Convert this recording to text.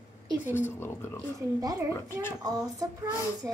Even just a little bit of even better, they're all surprises.